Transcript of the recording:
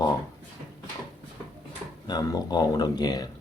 안 먹어, 우럭이.